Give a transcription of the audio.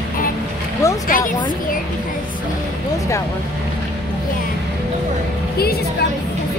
And Will's got one. I get scared because he. Will's got one. Yeah. He was just grumpy because